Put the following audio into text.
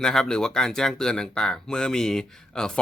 นะครับ หรือว่าการแจ้งเตือนต่างๆ เมื่อมี